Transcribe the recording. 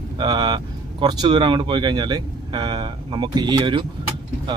കുറച്ച് ദൂരം അങ്ങോട്ട് പോയി കഴിഞ്ഞാൽ നമുക്ക് ഈ ഒരു